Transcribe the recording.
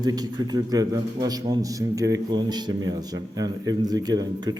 Evdeki kötülüklerden ulaşmanız için gerekli olan işlemi yazacağım. Yani evinize gelen kötü